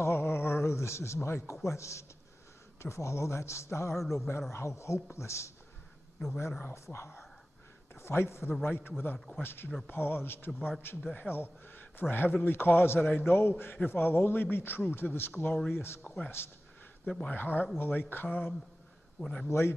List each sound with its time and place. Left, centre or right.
0.0 s a sound: left
1.5 s a man's voice: left
4.0 s speech: centre
4.5 s speech: left
6.7 s a man's voice: left
17.2 s a man's voice: left
19.1 s a man's voice: centre
19.4 s speech: left